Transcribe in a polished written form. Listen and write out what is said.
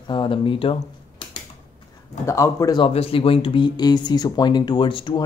The meter. The output is obviously going to be AC, so pointing towards 200.